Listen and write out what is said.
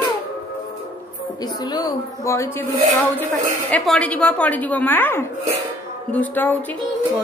ଇସୁଲୁ ବଇଛି, ଦୁଷ୍ଟ ହଉଛି। ଏ ପଡ଼ିଯିବ, ପଡ଼ିଯିବ ମା, ଦୁଷ୍ଟ ହଉଛି।